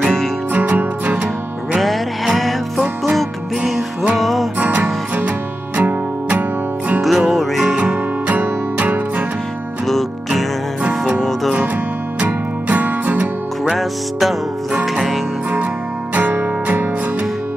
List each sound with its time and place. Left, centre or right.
0.0 s music: centre
0.5 s music: right
1.8 s music: centre
4.6 s music: right
7.0 s music: centre
8.3 s music: right
9.8 s music: centre
12.2 s music: right
13.7 s music: centre
16.2 s music: right